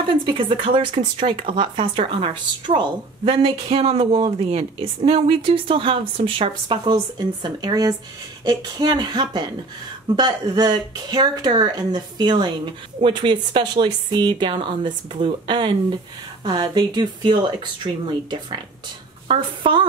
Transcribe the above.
Happens because the colors can strike a lot faster on our Stroll than they can on the Wool of the Andes. Now, we do still have some sharp speckles in some areas. It can happen, but the character and the feeling, which we especially see down on this blue end, they do feel extremely different. Our fawn